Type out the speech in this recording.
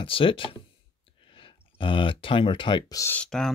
That's it. Timer type stand.